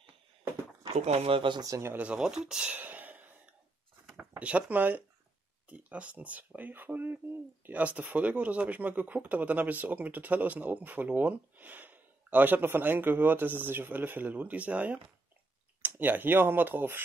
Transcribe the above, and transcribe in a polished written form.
Gucken wir mal, was uns denn hier alles erwartet. Ich hatte mal die ersten zwei Folgen, die erste Folge oder so habe ich mal geguckt, aber dann habe ich es irgendwie total aus den Augen verloren. Aber ich habe noch von allen gehört, dass es sich auf alle Fälle lohnt, die Serie. Ja, hier haben wir drauf.